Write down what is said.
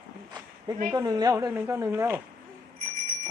เรียก191แล้วเรียก191แล้ว